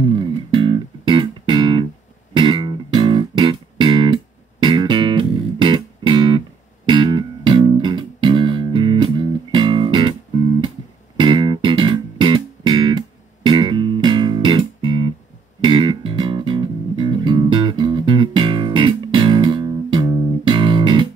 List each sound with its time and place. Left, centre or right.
0.0 s music: centre
11.1 s music: centre